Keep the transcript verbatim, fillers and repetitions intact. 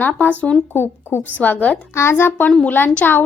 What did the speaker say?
मनापासून खूप खूप स्वागत. आज आपण मुलांच्या.